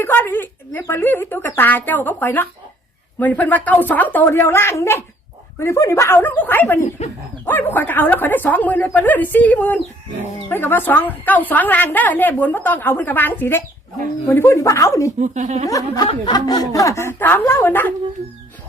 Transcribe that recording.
ก็อีแม่ปลาลืออีตุ๊กตาเจ้ากับข่อยเนาะ มื้อนี้เพิ่นว่า 92 โตเดียวล่างเด้ มื้อนี้ผู้นี้บ่เอานำผู้ข่อยบัดนี้ โอ้ย ผู้ข่อยก็เอาแล้ว ข่อยได้ 20,000 เลย ปลาลือได้ 40,000 เพิ่นก็ว่า 2 92 ล่างเด้อ แน่บนบ่ต้องเอา เพิ่นก็วาจั่งซี้เด้ มื้อนี้ผู้นี้บ่เอานี่ ถามเล่านะ